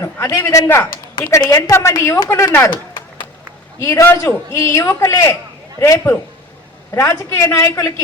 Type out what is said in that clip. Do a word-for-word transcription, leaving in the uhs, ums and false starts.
అదేవిధంగా ఇక్కడ ఎంతమంది యువకులు ఉన్నారు. ఈరోజు ఈ యువకులే రేపు రాజకీయ నాయకులకి.